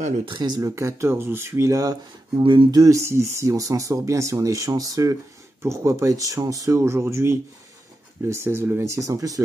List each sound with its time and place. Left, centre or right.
0.3 s speech: right
0.7 s speech: right
2.4 s speech: right
2.7 s speech: right
5.6 s speech: right